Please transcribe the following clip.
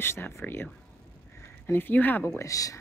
Wish that for you. And if you have a wish,